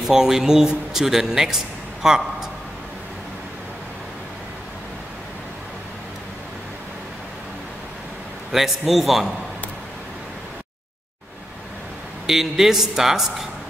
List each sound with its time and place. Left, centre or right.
0.0 s speech: centre
8.5 s a man's voice: centre
12.3 s speech: centre